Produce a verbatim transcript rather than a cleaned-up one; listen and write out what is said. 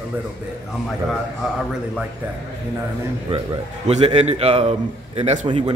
A little bit. I'm like, Right. I, I really like that. You know what I mean? Right, right. Was there any, um, and that's when he went.